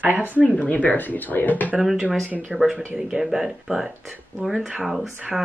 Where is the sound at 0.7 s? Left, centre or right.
Left.